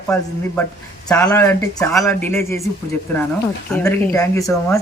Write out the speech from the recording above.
చెప్పాల్సింది, బట్ చాలా అంటే చాలా డిలే చేసి ఇప్పుడు చెప్తున్నాను. అందరికీ thank you so much.